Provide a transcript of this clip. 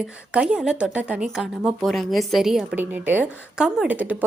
கையால் தொட்ட தானே காணாமல் போகிறாங்க. சரி அப்படின்னுட்டு கம்பு எடுத்துட்டு.